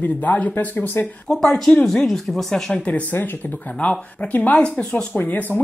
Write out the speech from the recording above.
Eu peço que você compartilhe os vídeos que você achar interessante aqui do canal, para que mais pessoas conheçam.